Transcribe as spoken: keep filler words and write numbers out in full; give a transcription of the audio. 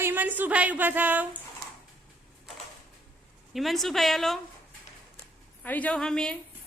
હિમાંશુભાઈ, ઊભા થાવ. હિમાંશુભાઈ, હાલો, આવી જાઓ સામે.